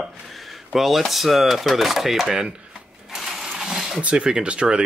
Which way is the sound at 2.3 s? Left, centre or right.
Right.